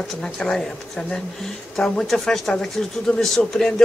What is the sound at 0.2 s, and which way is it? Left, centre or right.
A woman's voice, centre.